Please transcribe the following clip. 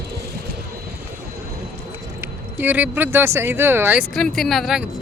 ಇವರಿಬ್ರು ದೋಸೆ, ಇದು ice cream ತಿನ್ನೋದ್ರಾಗ.